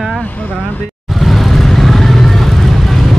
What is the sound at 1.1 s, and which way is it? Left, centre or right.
Vehicle, centre.